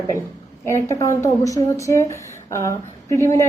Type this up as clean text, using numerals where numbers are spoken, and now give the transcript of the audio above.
এর একটা কারণ তো অবশ্যই হচ্ছে প্রিলিমিনারি।